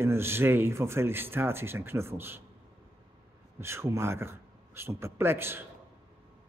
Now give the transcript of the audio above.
In een zee van felicitaties en knuffels. De schoenmaker stond perplex.